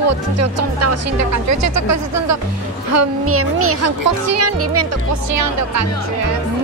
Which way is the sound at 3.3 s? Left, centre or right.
Right.